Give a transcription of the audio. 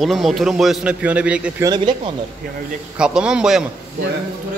Oğlum motorun boyasına piyano bilekle. Piyano bilek mi onlar? Piyano bilek. Kaplama mı boya mı? Boya.